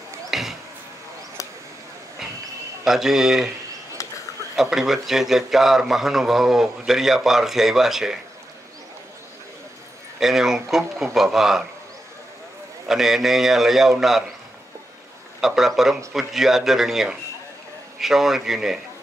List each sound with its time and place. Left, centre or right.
0.3 s a sound: centre
2.8 s speech: centre
4.0 s a sound: left
4.6 s speech: centre
10.2 s speech: centre
12.8 s speech: centre
15.4 s speech: centre